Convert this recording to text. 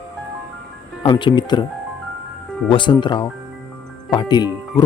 आमचे मित्र वसंतराव पाटील.